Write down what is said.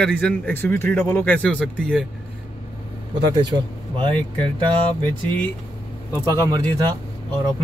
Reason XUV 300 कैसे हो सकती है, बता तेजपाल। भाई क्रेटा बेची, पापा का मर्जी था और अपना।